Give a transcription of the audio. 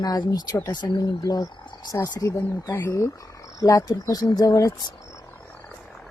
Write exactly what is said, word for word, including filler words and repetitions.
आज मी छोटासा mini blog सासरी बनवत आहे. लातूरपासून जवळच.